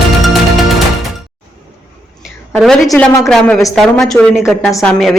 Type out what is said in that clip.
અરવલ્લી જિલ્લામાં ગ્રામ્ય વિસ્તારોમાં ચોરીની ઘટના સામે આવી.